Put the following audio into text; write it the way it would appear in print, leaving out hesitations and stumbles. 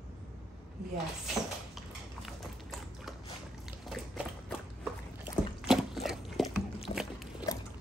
Yes.